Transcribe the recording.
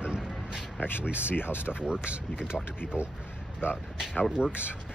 And actually see how stuff works. You can talk to people about how it works.